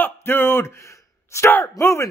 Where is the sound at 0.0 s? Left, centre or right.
Left.